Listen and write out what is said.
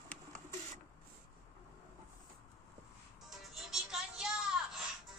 Нинди коньяк?